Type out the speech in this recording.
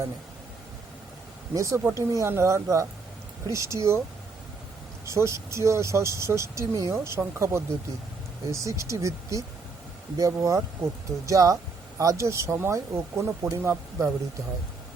মেসোপটেমিয়ানরা খ্রিস্টীয় ষষ্ঠীমীয় সংখ্যা পদ্ধতি 60 ভিত্তিক ব্যবহার করত, যা আজও সময় ও কোনো পরিমাপ ব্যবহৃত হয়।